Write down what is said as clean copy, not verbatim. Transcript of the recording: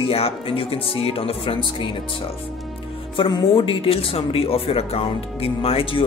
The app and you can see it on the front screen itself. For a more detailed summary of your account, the MyJio